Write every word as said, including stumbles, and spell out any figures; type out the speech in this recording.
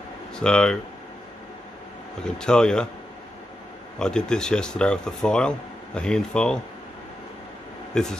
So I can tell you, I did this yesterday with a file, a hand file. This is